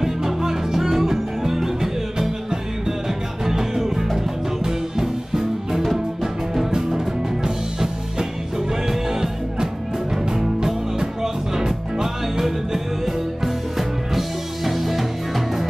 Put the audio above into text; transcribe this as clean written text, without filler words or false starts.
And my heart is true, and I give everything that I got to you. Yes, I will. He's away, gonna cross the bayou today.